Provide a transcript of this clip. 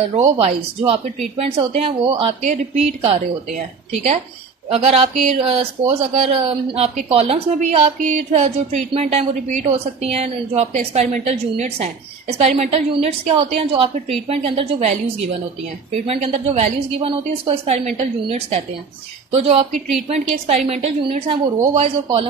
Row wise जो आपके treatments होते हैं वो आपके रिपीट कर रहे होते हैं, ठीक है। अगर आपकी सपोज अगर आपके कॉलम्स में भी आपकी जो ट्रीटमेंट है वो रिपीट हो सकती हैं, जो आपके एक्सपेरिमेंटल यूनिट्स हैं। एक्सपेरिमेंटल यूनिट्स क्या होते हैं, जो आपके ट्रीटमेंट के अंदर जो वैल्यूज़ गिवन होती हैं, ट्रीटमेंट के अंदर जो वैल्यूज़ गिवन होती हैं उसको एक्सपेरिमेंटल यूनिट्स कहते हैं। तो जो आपकी ट्रीटमेंट की एक्सपेरिमेंटल यूनिट्स हैं वो रो वाइज और कॉलम